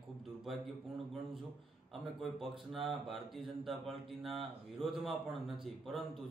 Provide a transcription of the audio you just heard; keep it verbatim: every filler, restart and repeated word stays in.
ખૂબ દુર્ભાગ્યપૂર્ણ ગણું છું. અમે કોઈ પક્ષના, ભારતીય જનતા પાર્ટીના વિરોધમાં પણ નથી, પરંતુ